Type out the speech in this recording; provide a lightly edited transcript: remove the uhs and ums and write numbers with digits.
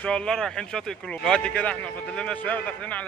شاء الله رايحين شاطئ كليوباترا دلوقتي كده، إحنا فاضل لنا شوية وداخلين على.